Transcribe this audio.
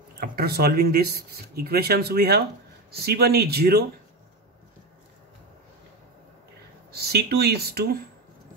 After solving these equations, we have C1 is 0, C2 is 2.